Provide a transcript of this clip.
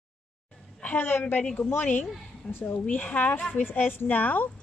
Hello everybody, good morning. So we have with us now